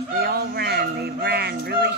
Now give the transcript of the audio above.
They all ran. They ran really.